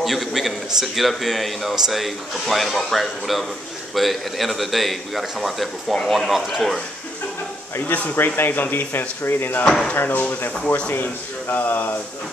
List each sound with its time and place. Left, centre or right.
0.0 s speech: centre
7.9 s speech: left
9.7 s speech: centre
9.9 s speech: left